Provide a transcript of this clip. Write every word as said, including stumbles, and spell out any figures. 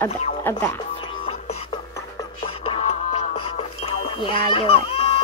A, a bath. Yeah, you're right.